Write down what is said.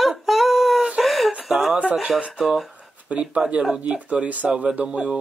Stáva sa často v prípade ľudí, ktorí sa uvedomujú.